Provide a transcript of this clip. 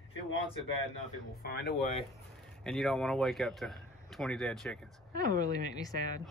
If it wants it bad enough, it will find a way, and you don't want to wake up to 20 dead chickens. That would really make me sad.